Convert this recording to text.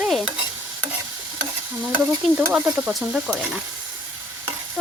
আমার বাবু কিন্তু অতটা পছন্দ করে না। তো।